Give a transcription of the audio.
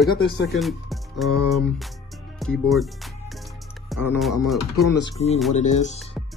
I got this second keyboard. I don't know, I'm gonna put on the screen what it is.